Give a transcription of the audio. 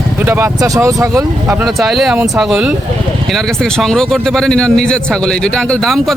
দুটা বাচ্চা সহ ছাগল, আপনারা চাইলে এমন ছাগল এনার কাছ থেকে সংগ্রহ করতে পারেন। এনার নিজের ছাগল এই দুটো। আঙ্কেল, দাম কত?